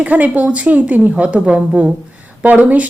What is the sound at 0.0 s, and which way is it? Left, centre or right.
A woman's voice, right.